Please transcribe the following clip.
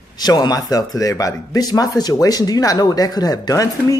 Showing myself to everybody. Bitch, my situation, do you not know what that could have done to me?